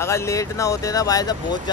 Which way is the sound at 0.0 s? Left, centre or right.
Centre.